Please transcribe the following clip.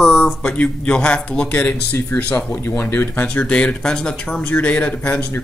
But you'll have to look at it and see for yourself what you want to do. It depends on your data, it depends on the terms of your data, it depends on your